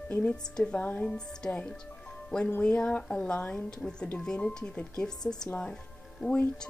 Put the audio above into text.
In its divine state, when we are aligned with the divinity that gives us life, we too.